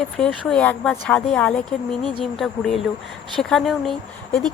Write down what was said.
Fresh হয়ে একবার ছাদে আলেকের মিনি জিমটা ঘুরে এলো, সেখানেও নেই। এদিক।